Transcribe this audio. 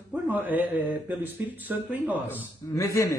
Pelo Espírito Santo em nós. My wiemy,